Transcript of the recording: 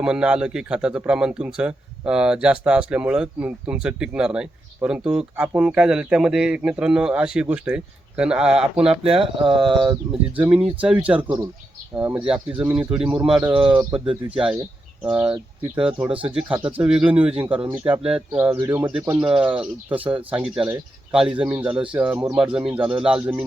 म्हणणं आलं की खताचं प्रमाण तुमचं जास्त असल्यामुळं तुमचं टिकणार नाही. परंतु आपण काय झालं त्यामध्ये एक मित्रांनो अशी गोष्ट आहे, कारण आपण आपल्या म्हणजे जमिनीचा विचार करून, म्हणजे आपली जमिनी थोडी मुरमाड पद्धतीची आहे, तिथं थोडंसं जे खताचं वेगळं नियोजन करावं. मी ते आपल्या व्हिडिओमध्ये पण तसं सांगितलेलं आहे. काळी जमीन झालं, मुरमाड जमीन झालं, लाल जमीन.